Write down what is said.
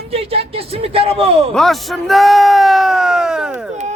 문제이지 않겠습니까, 여러분? 맞습니다.